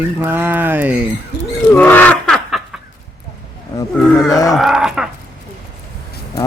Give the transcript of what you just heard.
งไพร ปู่มาแล้ว